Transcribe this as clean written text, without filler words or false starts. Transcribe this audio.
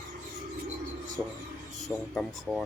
ทรงตำคอ